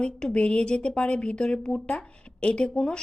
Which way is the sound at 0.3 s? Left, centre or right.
Left.